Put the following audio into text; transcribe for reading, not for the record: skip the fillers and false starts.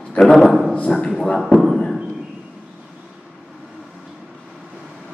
Kenapa? Saking laparnya.